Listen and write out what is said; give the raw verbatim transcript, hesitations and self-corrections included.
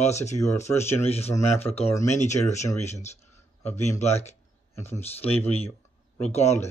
If you are first generation from Africa or many generations of being black and from slavery, regardless.